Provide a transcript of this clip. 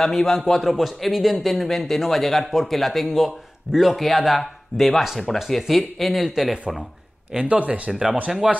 Mi Band 4, pues evidentemente no va a llegar porque la tengo bloqueada de base, por así decir, en el teléfono. Entonces entramos en WhatsApp.